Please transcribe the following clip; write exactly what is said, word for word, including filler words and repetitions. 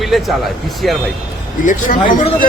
মিলে চালায়, পিসি আর ভাই। ইলেকশন কমিটিতে।